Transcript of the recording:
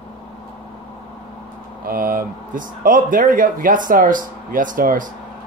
Oh, there we go. We got stars. We got stars.